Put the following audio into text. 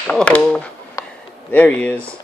Oh, there he is.